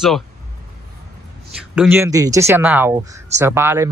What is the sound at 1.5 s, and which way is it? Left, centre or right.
Speech, centre.